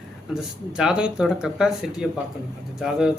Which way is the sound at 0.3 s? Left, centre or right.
Centre.